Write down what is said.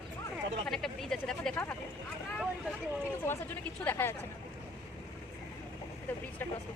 ওখানে একটা ব্রিজ আছে, দেখো, দেখা থাকে, কিন্তু কুয়াশার জন্য কিচ্ছু দেখা যাচ্ছে না। তো ব্রিজটা ক্রস।